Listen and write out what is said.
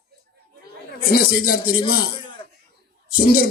என்ன செய்தார் தெரியுமா? சுந்தர்.